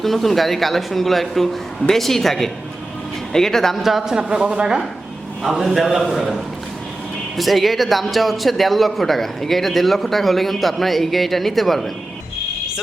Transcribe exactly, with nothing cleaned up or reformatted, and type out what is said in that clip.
নতুন নতুন গাড়ির কালেকশনগুলো একটু বেশিই থাকে। এই গাড়িটার দাম চাচ্ছেন আপনার কত টাকা? আমাদের দেড় লক্ষ টাকা। এই গাড়িটার দাম চাওয়া হচ্ছে দেড় লক্ষ টাকা। এই গাড়িটা দেড় লক্ষ টাকা হলে কিন্তু আপনারা এই গাড়িটা নিতে পারবেন।